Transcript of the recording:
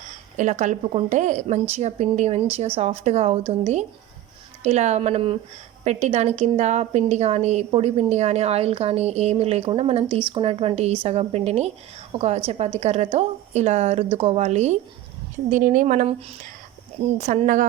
ఇలా కలుపుకుంటే మంచిగా పిండి మంచిగా సాఫ్ట్గా అవుతుంది. ఇలా మనం పెట్టి దాని కింద పిండి కానీ పొడి పిండి కానీ ఆయిల్ కానీ ఏమీ లేకుండా మనం తీసుకున్నటువంటి ఈ సగం పిండిని ఒక చపాతీ కర్రతో ఇలా రుద్దుకోవాలి. దీనిని మనం సన్నగా.